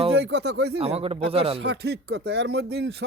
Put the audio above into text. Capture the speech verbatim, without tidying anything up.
যে কথা কইছি না, আমাকে ওটা বোঝার একটা আলো। সঠিক কথা। এর মধ্যে।